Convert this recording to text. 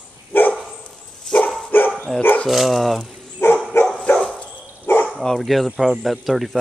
That's altogether probably about 35.